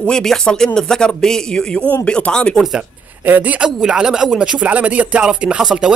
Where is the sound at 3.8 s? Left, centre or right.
Centre.